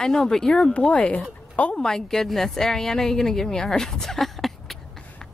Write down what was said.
I know, but you're a boy. Oh my goodness, Ariana, you're gonna give me a heart attack.